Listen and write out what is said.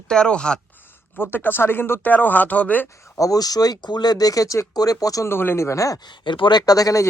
13 হাত, প্রত্যেকটা শাড়ি কিন্তু 13 হাত হবে। অবশ্যই খুলে দেখে চেক করে পছন্দ হলে নেবেন। হ্যাঁ, এরপরে একটা দেখেন, এই যে।